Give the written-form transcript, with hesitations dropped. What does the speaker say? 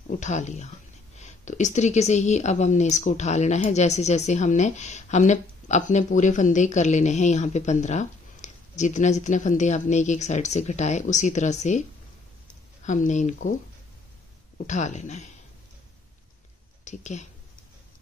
उठा लिया हमने। तो इस तरीके से ही अब हमने इसको उठा लेना है। जैसे जैसे हमने अपने पूरे फंदे कर लेने हैं यहाँ पे 15, जितना जितने फंदे आपने एक एक साइड से घटाए उसी तरह से हमने इनको उठा लेना है, ठीक है।